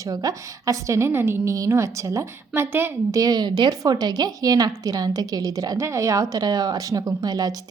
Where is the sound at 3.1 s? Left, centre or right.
Right.